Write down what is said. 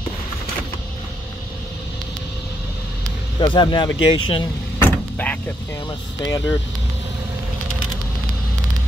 Does have navigation, backup camera, standard.